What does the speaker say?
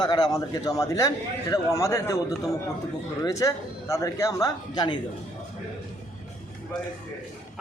আকারে আমাদেরকে জমা দিলেন, সেটা আমাদের যে ঊর্ধ্বতম কর্তৃপক্ষ রয়েছে তাদেরকে আমরা জানিয়ে দেব।